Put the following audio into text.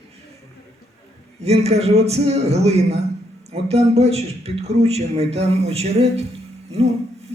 Він каже: оце глина, от там, бачиш, під кручами, там очерет, ну,